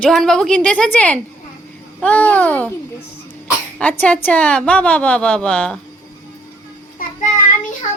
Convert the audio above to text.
Johann বাবু কিনতে এসেছেন? ও আচ্ছা আচ্ছা, বাবা বাবা বাবা। তারপর আমি।